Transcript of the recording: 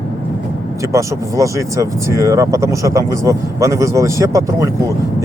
Типа, щоб вложитися в ці, тому що там вони визвали ще патрульку.